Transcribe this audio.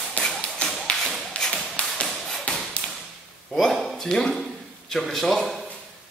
О, Тим, чё, пришел?